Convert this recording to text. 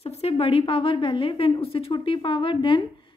सबसे बड़ी पावर पहले, फिर उससे छोटी पावर, then.